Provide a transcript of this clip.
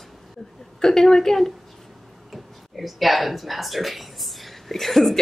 Cooking weekend. Here's Gavin's masterpiece. Because